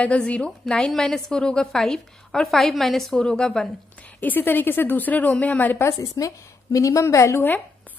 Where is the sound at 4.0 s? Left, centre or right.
Left.